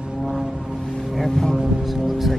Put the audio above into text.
Air pump. So it looks like.